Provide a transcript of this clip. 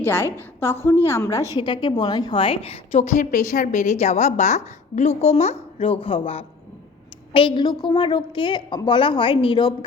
যায়, তখনই আমরা সেটাকে বলা হয় চোখের প্রেশার বেড়ে যাওয়া বা গ্লুকোমা রোগ হওয়া। এই গ্লুকোমা রোগকে বলা হয় নীরব।